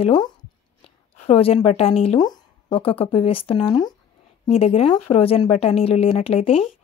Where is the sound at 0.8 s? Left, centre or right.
Left.